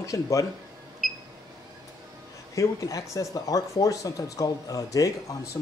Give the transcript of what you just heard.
Function button. Here we can access the ArcForce, sometimes called Dig, on some